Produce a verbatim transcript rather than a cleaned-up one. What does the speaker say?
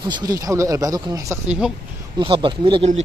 شكون يتحولوا الأربعاء، دوك نروح نسقسيهم ونخبركم. الا قالوا لي.